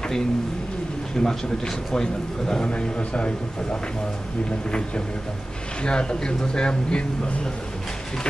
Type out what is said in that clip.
Been too much of a disappointment for that? Mana you rasa itu tak di Liga Champions? Ya, tapi untuk saya mungkin itu.